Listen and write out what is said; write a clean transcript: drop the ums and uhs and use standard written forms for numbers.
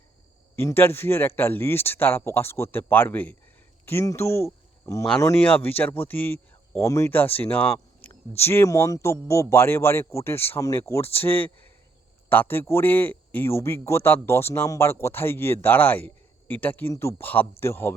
ইন্টারভিউয়ের একটা লিস্ট তারা প্রকাশ করতে পারবে। কিন্তু মাননীয় বিচারপতি অমৃতা সিনহা যে মন্তব্য বারে বারে কোর্টের সামনে করছে, তাতে করে এই অভিজ্ঞতার 10 নাম্বার কোথায় গিয়ে দাঁড়ায়, এটা কিন্তু ভাবতে হবে।